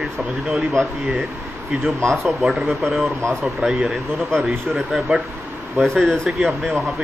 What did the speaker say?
समझने वाली बात ये है कि जो mass of water vapour है और mass of dry air है, इन दोनों का रेशियो रहता है। बट वैसे जैसे कि हमने वहाँ पे।